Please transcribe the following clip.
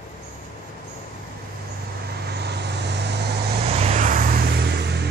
(no speech)